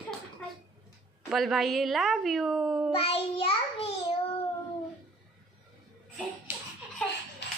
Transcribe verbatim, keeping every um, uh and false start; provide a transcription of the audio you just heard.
বল ভাই, love you. I love you.